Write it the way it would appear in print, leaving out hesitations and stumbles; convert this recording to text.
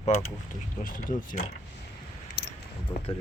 Paków to już prostytucja. A bateria.